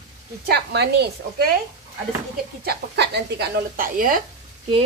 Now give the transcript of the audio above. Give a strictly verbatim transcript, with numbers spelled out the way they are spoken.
Kicap manis, okey. Ada sedikit kicap pekat nanti Kak Noh letak ya. Okey.